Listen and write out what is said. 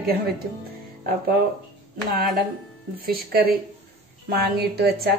പറ്റും. അപ്പോൾ നാടൻ ഫിഷ് കറി മാങ്ങിയിട്ട് വെച്ച.